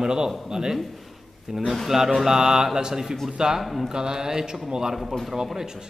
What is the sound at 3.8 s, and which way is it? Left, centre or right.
Speech, centre.